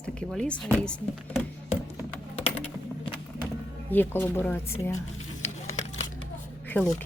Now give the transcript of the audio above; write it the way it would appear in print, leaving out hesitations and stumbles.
Такі валізи різні. Є колаборація Hello.